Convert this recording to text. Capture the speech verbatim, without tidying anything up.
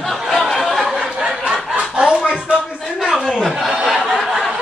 All my stuff is in that womb.